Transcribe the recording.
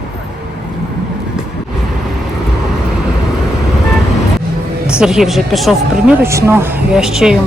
Сергій вже пішов в примірочну, я ще йому.